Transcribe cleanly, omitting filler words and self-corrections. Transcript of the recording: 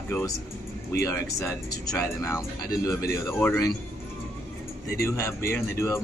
Tacos. We are excited to try them out. I didn't do a video of the ordering. They do have beer and they do have